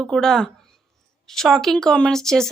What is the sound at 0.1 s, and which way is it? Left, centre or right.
Speech, centre.